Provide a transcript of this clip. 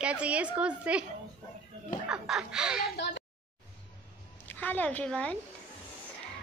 क्या चाहिए इसको उससे? Hello everyone.